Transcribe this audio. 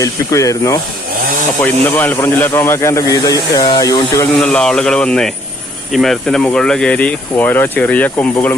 ഏൽപ്പിക്കുകയായിരുന്നു. അപ്പോൾ ഇന്ന് മലപ്പുറം ജില്ലാ ട്രോമാ കെയറിന്റെ വിവിധ യൂണിറ്റുകളിൽ നിന്നുള്ള ആളുകൾ വന്ന് ഈ മരത്തിന്റെ മുകളിൽ കയറി ഓരോ ചെറിയ കൊമ്പുകളും